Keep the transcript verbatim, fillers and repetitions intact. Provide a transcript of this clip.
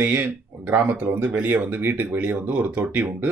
கிராமத்தில் வந்து வெளியே வந்து வீட்டுக்கு வெளியே வந்து ஒரு தொட்டி உண்டு.